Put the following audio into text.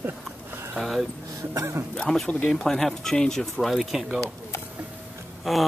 How much will the game plan have to change if Riley can't go?